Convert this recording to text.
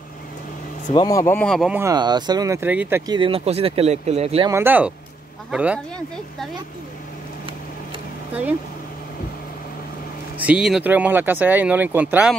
Vamos a hacerle una entreguita aquí de unas cositas que le han mandado, ¿verdad? Ajá, Está bien, sí, está bien. Está bien. Sí, nosotros íbamos a la casa de ella y no la encontramos.